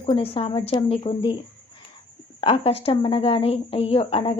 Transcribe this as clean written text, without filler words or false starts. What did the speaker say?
సామర్థ్యం నీకుంది. ఆ కష్టం అనగానే అయ్యో అనగా.